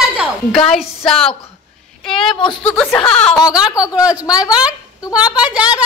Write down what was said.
Guys চাওক, এই বস্তুটো চাওক, বগা ককৰচ। মাইবান, তোমাৰ পৰা।